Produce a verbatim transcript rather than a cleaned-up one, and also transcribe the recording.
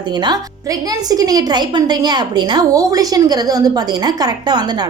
பார்த்தீங்கன்னா ப்ரெக்னன்சிக்கு நீங்கள் ட்ரை பண்ணுறீங்க அப்படின்னா ஓவுலேஷனுங்கிறது வந்து பார்த்தீங்கன்னா கரெக்டாக வந்து.